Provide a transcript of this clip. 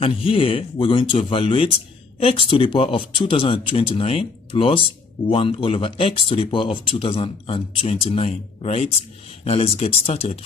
And here we're going to evaluate x to the power of 2029 plus 1 all over x to the power of 2029, right? Now let's get started.